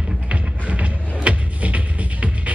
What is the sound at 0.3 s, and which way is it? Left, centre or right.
Music, right.